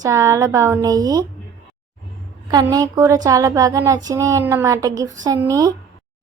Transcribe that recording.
చాలా బాగున్నాయి. కన్నయ్య కూడా చాలా బాగా నచ్చినాయి అన్నమాట గిఫ్ట్స్ అన్నీ.